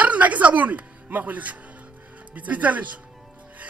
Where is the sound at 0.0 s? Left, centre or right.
Right.